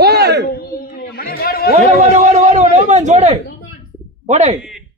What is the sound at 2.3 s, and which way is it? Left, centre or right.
A man's voice, right.